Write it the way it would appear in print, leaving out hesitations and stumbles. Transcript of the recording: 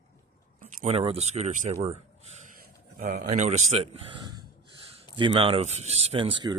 When I rode the scooters, I noticed that the amount of spin scooters